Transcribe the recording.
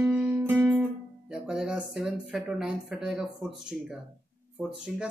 ये आपका जाएगा 7th freight और 9th freight रहेगा फोर्थ स्ट्रिंग का, फोर्थ स्ट्रिंग का।